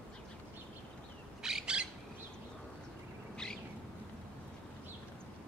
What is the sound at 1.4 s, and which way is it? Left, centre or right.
Bird, centre.